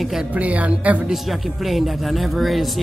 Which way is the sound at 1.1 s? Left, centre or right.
Centre.